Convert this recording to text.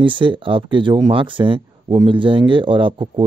से आपके जो मार्क्स हैं वो मिल जाएंगे और आपको कोई।